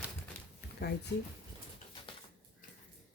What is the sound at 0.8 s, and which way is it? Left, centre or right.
Speech, left.